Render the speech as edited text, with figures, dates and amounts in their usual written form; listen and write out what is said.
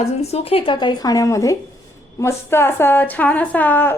अजून सुख आहे का काही खाण्यामध्ये? मस्त असा छान असा.